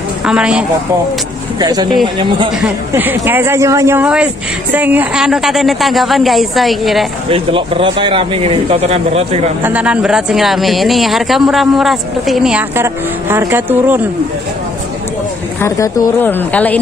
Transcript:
Amarnya. Apa? Gak iso nyemak-nyemak. Gak iso nyemak-nyemak wis sing anu katene tanggapan gak iso iki rek. Wis delok berat ae rame ngene, tontonan berat sing rame. Tontonan berat sing rame. Ini harga murah-murah seperti ini ya, agar harga turun. Harga turun. Kalau ini.